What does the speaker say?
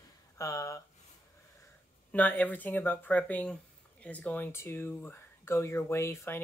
Not everything about prepping is going to go your way.